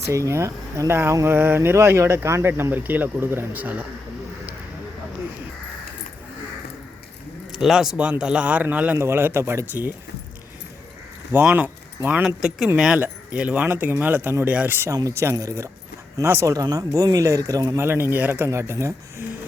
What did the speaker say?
செய்யுங்க. ஏண்டா அவங்க நிர்வாகியோட கான்டாக்ட் நம்பர் கீழே கொடுக்குறேன் இன்ஷா அல்லாஹ். அல்லாஹ் சுப்ஹானஹு தஆலா 6 நாளில் அந்த உலகத்தை படைச்சி வானத்துக்கு மேலே 7 வானத்துக்கு மேலே தன்னுடைய அரிசி அமைச்சு அங்கே இருக்கிறான். என்ன சொல்கிறான்னா, பூமியில் இருக்கிறவங்க மேலே நீங்கள் இறக்கம் காட்டுங்க.